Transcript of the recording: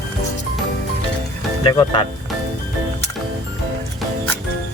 แล้วก็ตัด